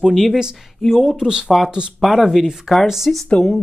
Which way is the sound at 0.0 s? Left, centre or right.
Centre.